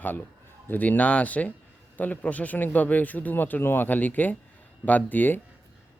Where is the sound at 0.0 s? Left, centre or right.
Left.